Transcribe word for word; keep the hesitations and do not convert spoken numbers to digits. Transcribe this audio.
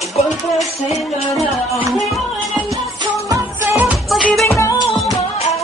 Pagpasensya na. Pag-ibig na.